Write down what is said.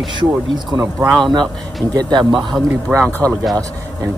Sure these gonna brown up and get that mahogany brown color, guys, and